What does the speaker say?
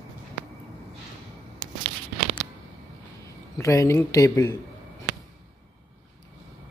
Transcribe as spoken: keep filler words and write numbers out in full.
Dining table.